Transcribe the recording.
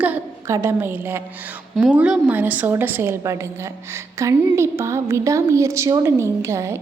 கடமையில் முழு மனசோடு செயல்படுங்க. கண்டிப்பாக விடாமுயற்சியோடு நீங்கள்.